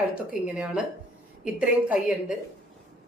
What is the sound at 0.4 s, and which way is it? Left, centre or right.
A woman's voice, centre.